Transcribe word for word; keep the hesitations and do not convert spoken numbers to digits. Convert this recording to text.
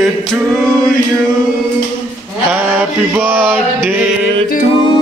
To you. Happy birthday to.